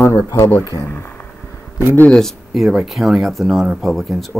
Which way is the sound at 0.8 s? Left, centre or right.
Left.